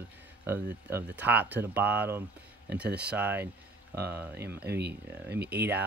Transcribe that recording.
of the top to the bottom and to the side, maybe 8